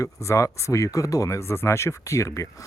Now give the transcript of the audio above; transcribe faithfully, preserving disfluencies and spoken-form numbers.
За свої кордони, зазначив Кірбі.